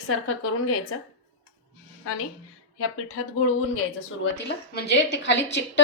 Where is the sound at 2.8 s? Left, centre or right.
Left.